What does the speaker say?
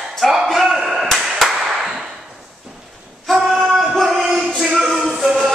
Top Gun! Highway to the